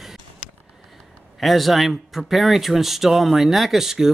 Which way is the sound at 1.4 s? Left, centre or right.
Centre.